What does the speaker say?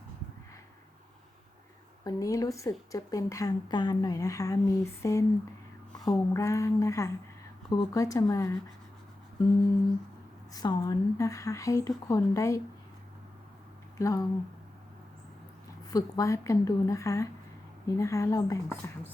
วันนี้รู้สึกจะเป็นทางการหน่อยนะคะ มีเส้นโครงร่างนะคะ ครูก็จะมา สอนนะคะให้ทุกคนได้ ลอง ฝึกวาดกันดูนะคะ นี่นะคะเราแบ่ง3